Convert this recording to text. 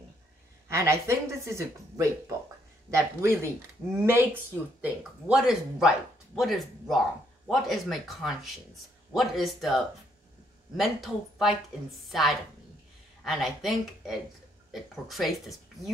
And I think this is a great book that really makes you think, what is right, what is wrong, what is my conscience, what is the mental fight inside of me. And I think it portrays this